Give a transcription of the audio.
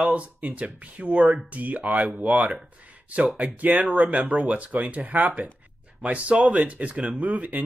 Into pure DI water. So again, remember what's going to happen. My solvent is going to move